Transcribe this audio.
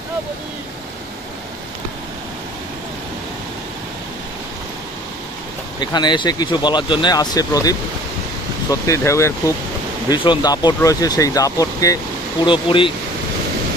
এখানে এসে কিছু বলার জন্য আসছে প্রদীপ। সত্যি ঢেউয়ের খুব ভীষণ দাপট রয়েছে, সেই দাপটকে পুরোপুরি।